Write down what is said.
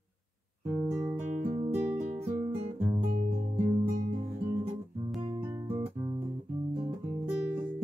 (no speech)